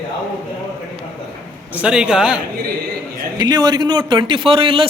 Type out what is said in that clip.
ಯಾವ ಉದ್ಯಮಗಳು ಕಡಿಮೆ ಮಾಡ್ತಾರೆ. ಸರ್, ಈಗ ಇಲ್ಲಿವರೆಗೂ 24 ಇಲ್ಲ.